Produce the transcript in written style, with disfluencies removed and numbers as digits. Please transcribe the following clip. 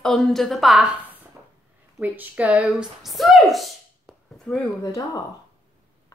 Under the bath, which goes swoosh through the door.